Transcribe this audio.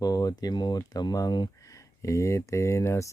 Sambodhimuttamaṃ. Etena